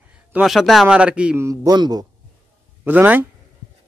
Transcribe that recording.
তোমার সাথে আমার আর কি বনবো, বুঝো নাই?